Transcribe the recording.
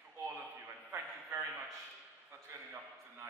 To all of you, and thank you very much for turning up tonight.